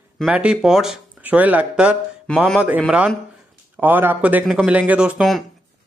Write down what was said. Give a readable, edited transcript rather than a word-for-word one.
Matty Potts, Sohail Akhtar, Mohammad Imran और आपको देखने को मिलेंगे दोस्तों।